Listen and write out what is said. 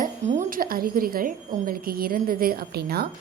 3 அறிகுறிகள் உங்களுக்கு இருந்தது அப்படின்னா.